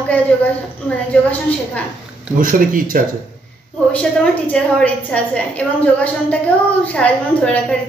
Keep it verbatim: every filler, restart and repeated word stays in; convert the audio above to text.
আমাকে যোগাসন মানে যোগাসন শেখান। ভবিষ্যতে কি ইচ্ছা আছে? ভবিষ্যতে আমার টিচার হওয়ার ইচ্ছা আছে এবং যোগাসনটাকেও সারা জীবন ধরে রাখার।